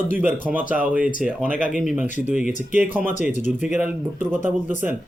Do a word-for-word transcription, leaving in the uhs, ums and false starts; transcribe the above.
দুইবার ক্ষমা চাওয়া হয়েছে, অনেক আগে মীমাংসিত হয়ে গেছে। কে ক্ষমা চেয়েছে? জুলফিকার আলী ভুট্টোর কথা বলতেছেন?